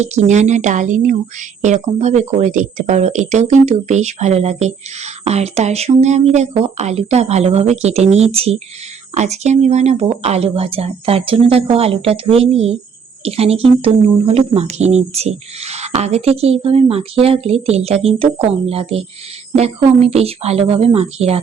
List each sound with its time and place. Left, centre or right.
0.0 s a woman's voice: right